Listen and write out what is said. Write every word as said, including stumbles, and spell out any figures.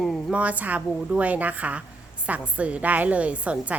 หม้อชาบูด้วยนะคะ สั่งซื้อได้เลยสนใจ